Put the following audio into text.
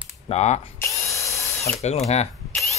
Đó, rất là cứng luôn ha.